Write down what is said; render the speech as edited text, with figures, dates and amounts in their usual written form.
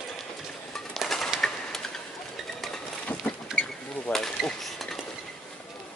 물어봐야지. 오씨.